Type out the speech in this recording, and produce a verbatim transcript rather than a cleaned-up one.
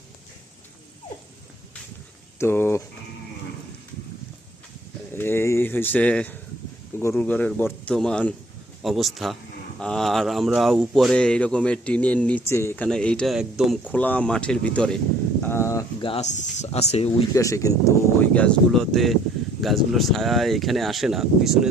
তো এই হয়েছে গরুর ঘরের বর্তমান অবস্থা। আর আমরা উপরে এইরকমের টিনের নিচে, এখানে এইটা একদম খোলা মাঠের ভিতরে, গাছ আছে ওই পাশে, কিন্তু ওই গাছগুলোতে গাছগুলোর ছায়া এখানে আসে না, পিছনে।